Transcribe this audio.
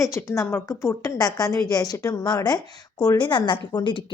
വെച്ചിട്ട് നമ്മൾക്ക് പുട്ടുണ്ടാക്കാമെന്ന് വിചാരിച്ചിട്ട് ഉമ്മ അവിടെ കൊള്ളി നന്നാക്കിക്കൊണ്ടിരിക്കും.